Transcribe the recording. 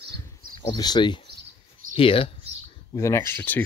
Obviously here with an extra 2